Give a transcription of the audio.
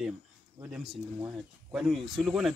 Dem. Wewe dem si nilimwacha tu. Kwani si ulikuwa na